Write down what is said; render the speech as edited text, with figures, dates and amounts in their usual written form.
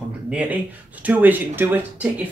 180. So two ways you can do it. Take your